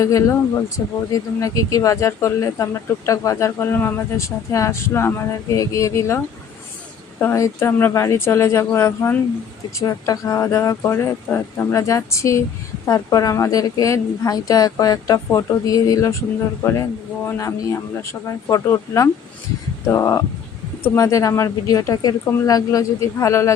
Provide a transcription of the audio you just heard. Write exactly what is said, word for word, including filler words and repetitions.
গেল, বলছে বৌদি তোমরা কী কী বাজার করলে? তো আমরা টুকটাক বাজার করলাম, আমাদের সাথে আসলো, আমাদেরকে এগিয়ে দিল। তো এই তো আমরা বাড়ি চলে যাব এখন, কিছু একটা খাওয়া দাওয়া করে। তো আমরা যাচ্ছি। তারপর আমাদেরকে ভাইটা কয়েকটা ফটো দিয়ে দিল সুন্দর করে, বোন আমি আমরা সবাই ফটো উঠলাম। তো তোমাদের আমার ভিডিওটা কীরকম লাগলো, যদি ভালো লাগে।